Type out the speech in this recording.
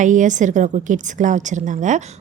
5 years இருக்கிற கிட்ஸ்க்குலாம் வச்சுருந்தாங்க.